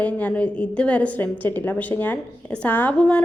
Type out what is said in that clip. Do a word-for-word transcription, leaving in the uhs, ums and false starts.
ഞാൻ ഇതുവരെ ശ്രമിച്ചിട്ടില്ല. പക്ഷേ ഞാൻ സാബുമാൻ.